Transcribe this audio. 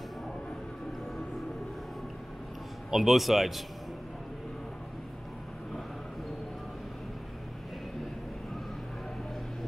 On both sides.